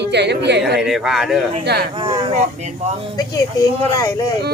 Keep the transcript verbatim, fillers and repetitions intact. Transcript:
ดีใจน้ำใหญ่ ให้ได้พาเด้อ จ้ะ ตะกี้ติงก็ได้เลย